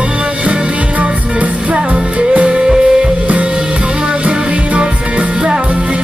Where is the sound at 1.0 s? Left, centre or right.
Right.